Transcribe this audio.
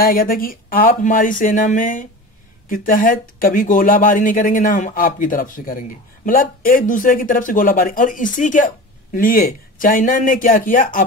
गया था कि आप हमारी सेना में के तहत कभी गोलाबारी नहीं करेंगे, ना हम आपकी तरफ से करेंगे, मतलब एक दूसरे की तरफ से गोलाबारी। और इसी के लिए चाइना ने क्या किया,